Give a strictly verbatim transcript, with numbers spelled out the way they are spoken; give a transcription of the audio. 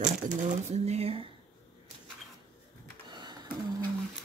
Dropping those in there. Um,